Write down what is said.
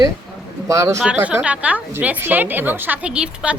1200 টাকা। ব্রেসলেট এবং সাথে গিফট।